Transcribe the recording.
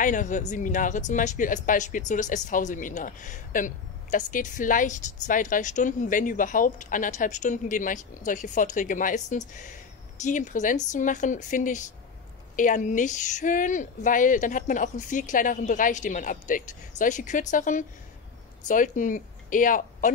Kleinere Seminare, zum Beispiel als Beispiel jetzt nur das SV-Seminar. Das geht vielleicht 2, 3 Stunden, wenn überhaupt, anderthalb Stunden gehen solche Vorträge meistens. Die in Präsenz zu machen, finde ich eher nicht schön, weil dann hat man auch einen viel kleineren Bereich, den man abdeckt. Solche kürzeren sollten eher